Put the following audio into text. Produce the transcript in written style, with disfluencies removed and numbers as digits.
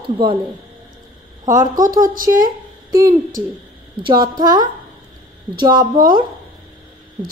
বলে। হরকত হচ্ছে তিনটি, যথা জবর।